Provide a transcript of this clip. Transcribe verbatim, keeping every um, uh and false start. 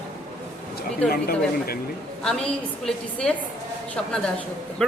আচ্ছা, আপনার নামটা বলবেন কাইন্ডলি? আমি স্কুলের টিসিএস স্বপ্না দাশগুপ্ত।